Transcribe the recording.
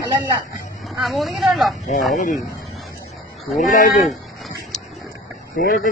അല്ലല്ല, ആ 3 കിലോ ഉള്ളോ? ആ, അത് മതി. കൂടുതലായി പോകും. ചോറൊക്കെ.